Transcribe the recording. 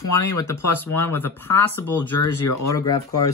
20 with the +1 with a possible jersey or autograph card.